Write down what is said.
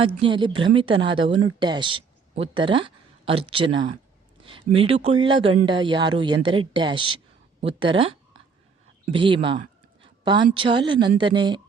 ಆಜ್ಞೆಯಲ್ಲಿ ಭ್ರಮಿತನಾದವನು dash. ಉತ್ತರ ಅರ್ಜುನ. ಮಿಡುಕುಳ್ಳ ಗಂಡ ಯಾರು ಎಂದರೆ ಡ್ಯಾಶ್. ಉತ್ತರ ಭೀಮ. ಪಾಂಚಾಲ ನಂದನೆ.